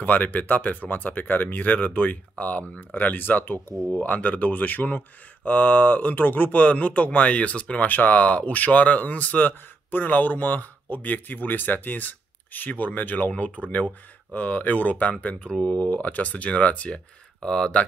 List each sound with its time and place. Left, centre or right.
0.0 s speech: left
7.9 s speech: left
9.8 s speech: left
13.6 s speech: right
14.3 s speech: left